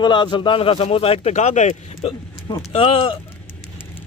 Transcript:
ولا سلطان خان سموسہ ہک تے کھا ڳئے۔